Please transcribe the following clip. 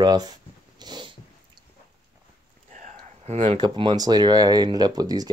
Rough. And then a couple months later, I ended up with these